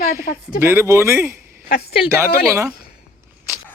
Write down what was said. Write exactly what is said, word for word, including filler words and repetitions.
ഡേടെ പോണേ? ടാറ്റ പോനാ.